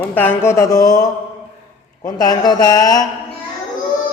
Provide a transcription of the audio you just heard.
कोणता अंक होता तो? कोणता अंक होता?